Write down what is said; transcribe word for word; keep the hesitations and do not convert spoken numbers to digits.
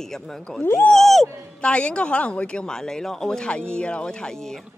咁樣嗰啲咯。但係應該可能會叫埋你咯，我會提議㗎啦，我會提議。